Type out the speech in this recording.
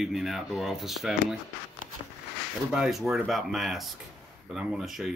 Evening, Outdoor Office family. Everybody's worried about masks, but I'm going to show you.